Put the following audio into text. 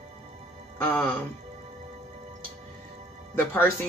The person